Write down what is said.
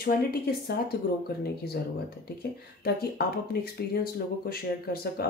Spirituality के साथ grow करने की ज़रूरत है, ठीक है, ताकि आप अपने एक्सपीरियंस लोगों को शेयर कर सको।